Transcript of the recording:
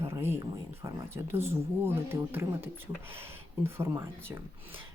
Отримує інформацію, дозволити отримати цю інформацію.